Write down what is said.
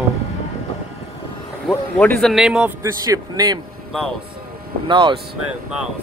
What is the name of this ship? Name? Naos. Naos. Naos.